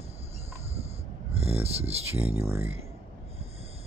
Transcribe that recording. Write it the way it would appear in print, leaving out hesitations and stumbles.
This is January.